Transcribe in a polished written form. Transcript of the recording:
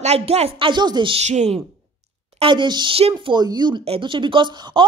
Like, guys, I just dey shame. I dey shame for Yul Edochie because all.